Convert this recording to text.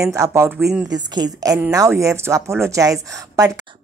About winning this case, and now you have to apologize. But.